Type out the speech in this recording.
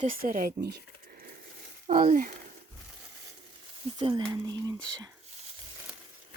середній. Але зелений він ще.